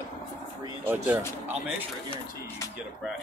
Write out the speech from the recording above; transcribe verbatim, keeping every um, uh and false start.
Three inches. Right there. I'll measure it. I guarantee you can get a bracket.